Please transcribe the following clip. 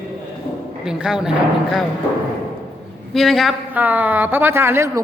ดึงเข้านะครับดึงเข้า นี่นะครับพระประธานเรียกหลวง